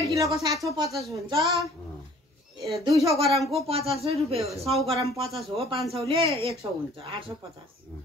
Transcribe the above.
किलोको 750 हुन्छ, 200 ग्रामको 50 रुपियाँ, 100 ग्राम 50 हो, 500ले 100 हुन्छ, 850।